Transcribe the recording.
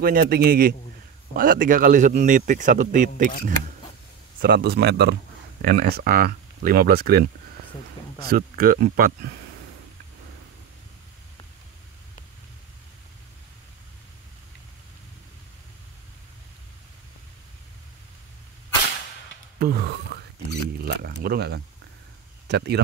Gue nyeting iki. Masa 3 kali shoot nitik satu titik. 100 meter NSA 15 green. Shoot keempat. Gila Kang, baru nggak Kang? Cat ireng.